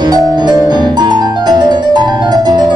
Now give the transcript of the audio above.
(no speech)